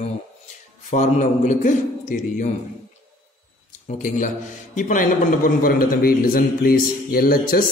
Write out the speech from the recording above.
Formula உங்களுக்கு தெரியும். ஓகேங்களா? இப்போ நான் என்ன பண்ண போறேன்னு பாருங்க தம்பி, listen please. LHS.